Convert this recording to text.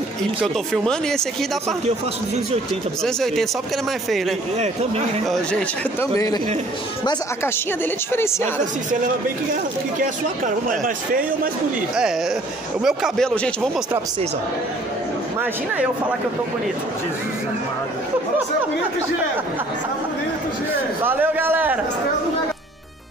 E porque eu tô filmando, e esse aqui dá pra... Esse aqui eu faço 280 pra 280, só porque ele é mais feio, né? É, também, né? Oh, gente, também, né? Mas a caixinha dele é diferenciada. Mas assim, você leva bem que é a sua cara. Vamos lá, é mais feio ou mais bonito? É, o meu cabelo, gente, vou mostrar pra vocês, ó. Imagina eu falar que eu tô bonito. Jesus amado. Você é bonito, Diego. Você é bonito, Diego. Valeu, galera.